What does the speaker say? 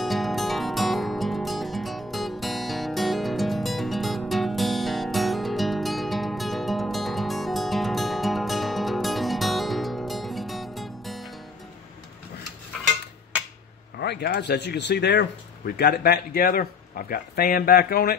All right, guys, as you can see there, we've got it back together. I've got the fan back on it.